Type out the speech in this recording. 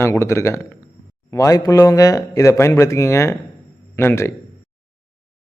நான் கொடுத்துருக்கேன். வாய்ப்புள்ளவங்க இதை பயன்படுத்திக்கிங்க. நன்றி.